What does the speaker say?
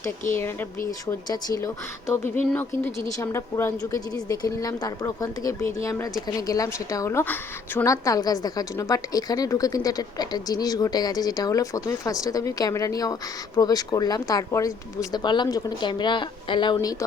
কি একটা শয্যা ছিল। তো বিভিন্ন কিন্তু জিনিস আমরা পুরাণ যুগের জিনিস দেখে নিলাম। তারপর ওখান থেকে বেরিয়ে আমরা যেখানে গেলাম সেটা হলো সোনার তালগাছ দেখার জন্য। বাট এখানে ঢুকে কিন্তু একটা একটা জিনিস ঘটে গেছে, যেটা হলো প্রথমে ফার্স্টে তো আমি ক্যামেরা নিয়ে প্রবেশ করলাম, তারপরে বুঝতে পারলাম যে ওখানে ক্যামেরা অ্যালাউ নেই। তো।